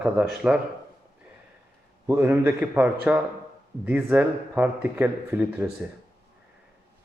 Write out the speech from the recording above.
Arkadaşlar, bu önümdeki parça dizel partikel filtresi.